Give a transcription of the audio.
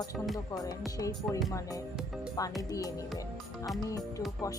পছন্দ করেন সেই পরিমাণে পানি দিয়ে নেবেন। আমি একটু কষা।